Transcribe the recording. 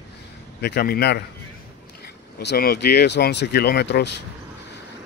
De caminar. O sea, unos 10, 11 kilómetros.